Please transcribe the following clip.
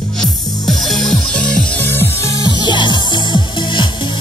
Yes!